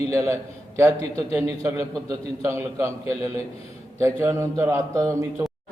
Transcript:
दिलेला आहे, त्या तिथं त्यांनी सगळ्या पद्धतीने चांगलं काम केलेलं आहे. त्याच्यानंतर आता मी.